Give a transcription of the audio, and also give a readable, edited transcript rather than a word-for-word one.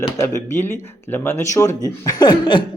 Для тебе білі, для мене чорні.